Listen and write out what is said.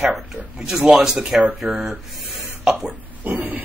Character. We just launch the character upward.